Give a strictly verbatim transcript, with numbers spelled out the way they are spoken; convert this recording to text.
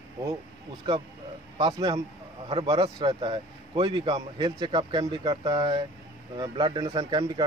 वो उसका पास में हम हर बरस रहता है। कोई भी काम, health checkup camp भी करता है, blood donation camp भी करता।